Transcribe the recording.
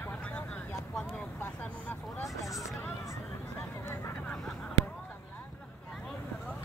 Cuarto y ya cuando pasan unas horas ya viene y se asoma. Podemos hablar y ya.